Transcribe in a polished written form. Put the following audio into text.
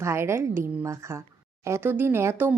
Viral ডিম মাখা। এতদিন এত।